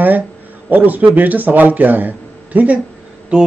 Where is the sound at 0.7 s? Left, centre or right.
Right.